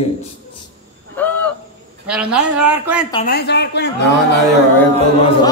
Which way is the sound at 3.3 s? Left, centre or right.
Left.